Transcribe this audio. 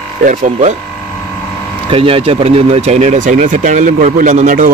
Air pump കഴിഞ്ഞ ആഴ്ച പറഞ്ഞിരുന്നത് ചൈനയുടെ സെറ്റാണെങ്കിലും കുഴപ്പമില്ല, നന്നായിട്ട്.